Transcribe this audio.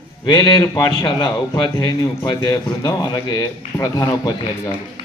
వేలేరు పాఠశాల ఉపాధ్యాయుని ఉపాధ్యాయ బృందం, అలాగే ప్రధాన ఉపాధ్యాయులు గారు.